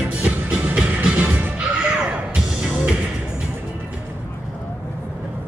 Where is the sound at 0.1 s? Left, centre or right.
Centre.